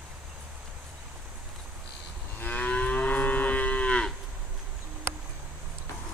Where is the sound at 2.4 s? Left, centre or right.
Left.